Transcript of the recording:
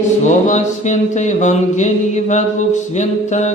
Słowa Świętej Ewangelii według świętego.